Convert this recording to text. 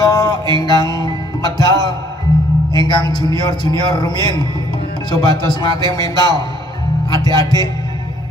Ingkang medal, ingkang junior-junior rumiyin supados nglatih mental adik-adik.